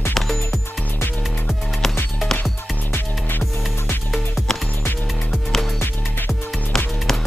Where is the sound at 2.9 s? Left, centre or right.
Left.